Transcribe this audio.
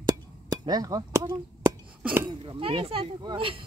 Eh, ako. Ako lang. Ay, sa.